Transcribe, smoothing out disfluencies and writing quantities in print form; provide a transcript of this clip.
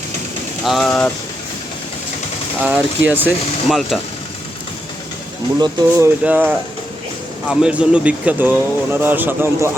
আর আর কি আছে, মালটা। মূলত এটা আমের জন্য বিখ্যাত। ওনারা সাধারণত।